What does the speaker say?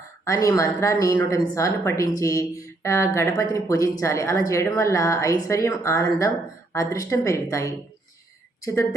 అని మంత్రాన్ని 108 సార్లు పఠించి గణపతిని పూజించాలి. అలా చేయడం వల్ల ఐశ్వర్యం, ఆనందం, అదృష్టం పెరుగుతాయి. చతుర్థ.